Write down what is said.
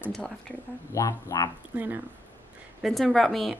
until after that. Womp womp. I know. Vincent brought me